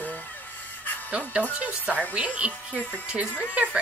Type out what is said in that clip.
Don't you sorry. We ain't here for tears. We're here for